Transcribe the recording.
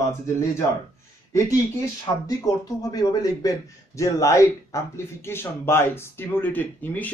আছে যে লেজার, এটিকে শাব্দিক অর্থভাবে এভাবে লিখবেন যে light amplification by stimulated